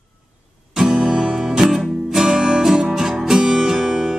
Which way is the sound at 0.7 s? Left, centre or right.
Centre.